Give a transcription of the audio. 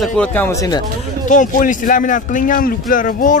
Ko'rayotgan bo'lsanglar, tom полностью laminat qilingan, lyuklari bor.